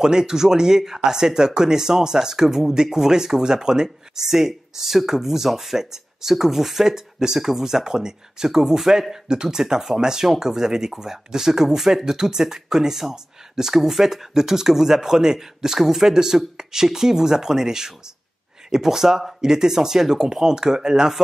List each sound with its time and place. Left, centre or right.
0.0 s speech: centre